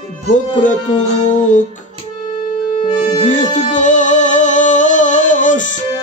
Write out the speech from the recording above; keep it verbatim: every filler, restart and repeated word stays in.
Gopratuk dit goş.